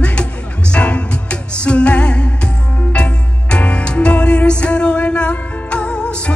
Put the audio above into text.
항상 술래 머리를 새로 해놔.